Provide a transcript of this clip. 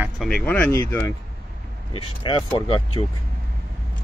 Hát, ha még van ennyi időnk, és elforgatjuk.